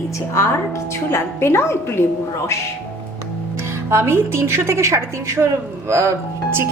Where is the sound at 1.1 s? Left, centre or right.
Left.